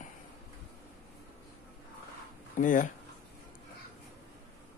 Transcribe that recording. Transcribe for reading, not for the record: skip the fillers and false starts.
Ini ya.